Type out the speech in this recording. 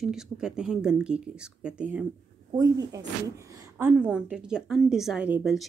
किसको कहते हैं, गंदगी किसको कहते हैं। कोई भी ऐसी अनवांटेड या अनडिज़ायरेबल।